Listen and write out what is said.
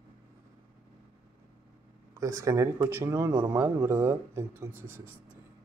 Pues genérico chino, normal, ¿verdad? Entonces.